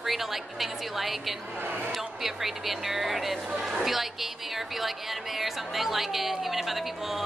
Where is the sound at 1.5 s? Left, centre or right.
Right.